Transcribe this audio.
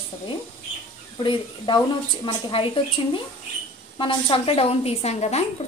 వస్తుంది. ఇప్పుడు డౌన్ వచ్చి మనకి హైట్ వచ్చింది, మనం చంక డౌన్ తీసాం కదా. ఇప్పుడు.